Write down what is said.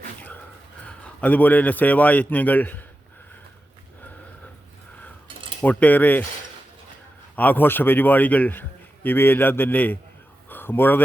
അതുപോലെ തന്നെ സേവായജ്ഞങ്ങൾ, ഒട്ടേറെ ആഘോഷ പരിപാടികൾ, ഇവയെല്ലാം തന്നെ മുറ.